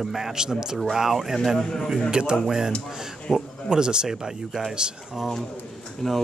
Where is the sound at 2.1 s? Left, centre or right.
Right.